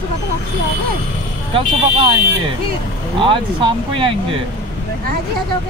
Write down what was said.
कल सुबह कहाँ आएंगे? आज शाम को ही आएंगे। आज ही आ जाओगे।